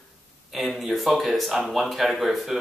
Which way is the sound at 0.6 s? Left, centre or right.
Centre.